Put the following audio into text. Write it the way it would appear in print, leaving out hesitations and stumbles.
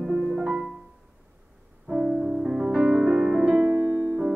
(no speech)